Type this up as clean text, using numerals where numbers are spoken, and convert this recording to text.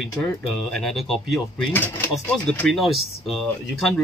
Printer, another copy of print. Of course, the printout is you can't.